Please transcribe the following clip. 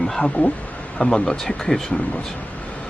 하고 한 번 더 체크해 주는 거죠.